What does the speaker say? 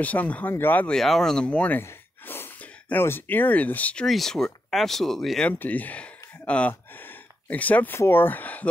Some ungodly hour in the morning, and it was eerie. The streets were absolutely empty, except for